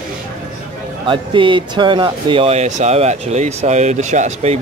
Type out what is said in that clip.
I did turn up the ISO actually, so the shutter speed